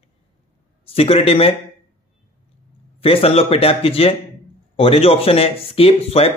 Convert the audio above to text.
Security में face unlock पे tap कीजिए और ये जो ऑप्शन है स्किप स्वाइप।